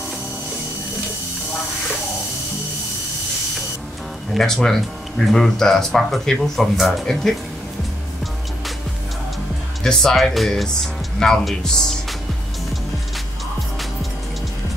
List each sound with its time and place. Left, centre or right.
4.3 s speech: centre
9.8 s speech: centre